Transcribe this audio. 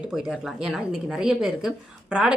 போயிட்டே இருக்கலாம். ஏன்னா இன்றைக்கி நிறைய பேருக்கு ப்ராடக்ட்.